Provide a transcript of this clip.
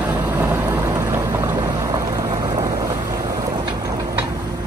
(no speech)